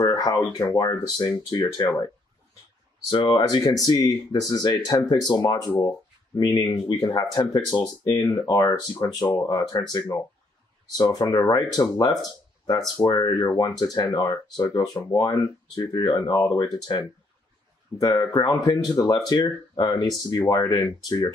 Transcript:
How you can wire this thing to your taillight. So as you can see, this is a 10 pixel module, meaning we can have 10 pixels in our sequential turn signal. So from the right to left, that's where your 1 to 10 are. So it goes from 1, 2, 3, and all the way to 10. The ground pin to the left here needs to be wired in to your